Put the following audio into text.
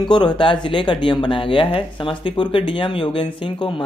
को रोहतास जिले का डीएम बनाया गया है। समस्तीपुर के डीएम योगेंद्र सिंह को।